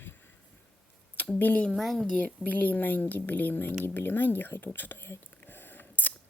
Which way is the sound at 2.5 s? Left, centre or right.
Left.